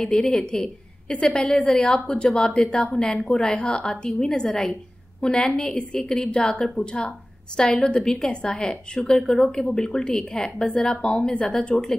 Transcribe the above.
दे रहे थे। इससे पहले ज़रियाब कुछ जवाब देता, हुनैन को रायहा आती हुई नजर आई। हुनैन ने इसके करीब जाकर पूछा, स्टाइलो दबीर कैसा है? शुक्र करो कि वो बिल्कुल ठीक है, बस ज़रा पाँव में ज़्यादा चोट लगी।